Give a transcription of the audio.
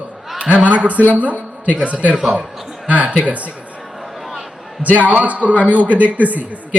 হ্যাঁ, মানা করছিলাম না? ঠিক আছে, টের পাও। হ্যাঁ, ঠিক আছে। যে আওয়াজ করবে আমি ওকে দেখতেছি। কে?